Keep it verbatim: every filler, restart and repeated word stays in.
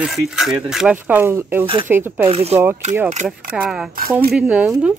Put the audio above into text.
Efeito pedra. Vai ficar os, os efeitos pedra igual aqui, ó, pra ficar combinando.